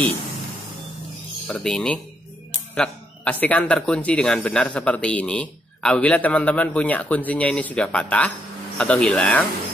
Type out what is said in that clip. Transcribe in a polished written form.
Seperti ini. Pastikan terkunci dengan benar seperti ini. Apabila teman-teman punya kuncinya ini sudah patah atau hilang,